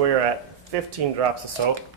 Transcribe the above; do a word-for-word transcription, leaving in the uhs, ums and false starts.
We're at fifteen drops of soap.